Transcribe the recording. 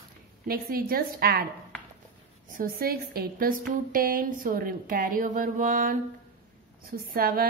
Next we just add. So 6, 8 plus 2, 10. So carry over 1. So 7.